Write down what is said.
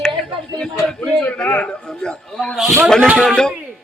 மன்னிக்க வேண்டும்.